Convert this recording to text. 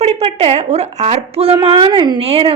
அப்படிப்பட்ட ஒரு அற்புதமான நேரம்.